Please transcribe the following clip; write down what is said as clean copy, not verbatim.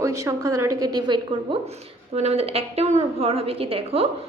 ওই সংখ্যা দ্বারা ওটাকে ডিভাইড করব। মানে আমাদের একটা অণুর ভর হবে কি দেখো।